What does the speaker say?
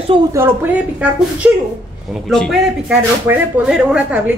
Eso usted lo puede picar con cuchillo. Con un cuchillo. Lo puede picar, lo puede poner en una tablita.